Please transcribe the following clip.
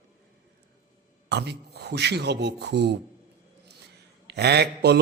আমি খুশি হব খুব। এক পলক।